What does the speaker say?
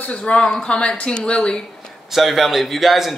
This is wrong. Comment Team Lily. Savvy family, if you guys enjoyed.